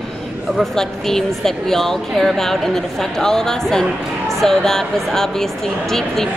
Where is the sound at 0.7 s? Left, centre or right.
Centre.